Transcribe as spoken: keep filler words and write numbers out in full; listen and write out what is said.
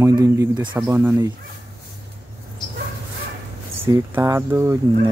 Tamanho do umbigo dessa banana aí. Você tá doido, né?